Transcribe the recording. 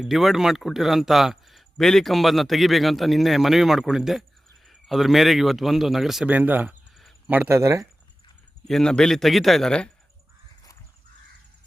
Divide ಮಾಡಿಕೊಟ್ಟಿರೋಂಥ ಬೇಲಿ ಕಂಬನ ತೆಗಿಬೇಕಂತ ನಿನ್ನೆ ಮನವಿ ಮಾಡಿಕೊಂಡಿದ್ದೆ. ಅದ್ರ ಮೇರೆಗೆ ಇವತ್ತು ಬಂದು ನಗರಸಭೆಯಿಂದ ಮಾಡ್ತಾಯಿದ್ದಾರೆ, ಏನು ಬೇಲಿ ತೆಗಿತಾ ಇದ್ದಾರೆ.